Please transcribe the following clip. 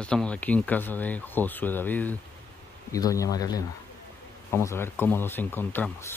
Estamos aquí en casa de Josué David y doña María Elena. Vamos a ver cómo los encontramos.